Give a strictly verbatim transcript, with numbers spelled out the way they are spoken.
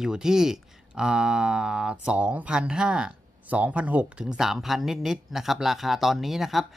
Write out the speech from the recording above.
อยู่ที่ สองพันห้าร้อย สองพันหกร้อย ถึง สามพัน นิดๆนะครับ ราคาตอนนี้นะครับ